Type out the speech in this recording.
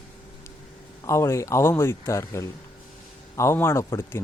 அவளை அவமதித்தார்கள், அவமானப்படுத்தினார்கள்.